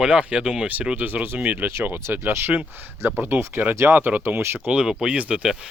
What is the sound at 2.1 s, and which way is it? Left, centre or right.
Speech, right.